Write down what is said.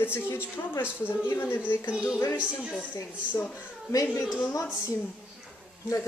It's a huge progress for them, even if they can do very simple things. So maybe it will not seem like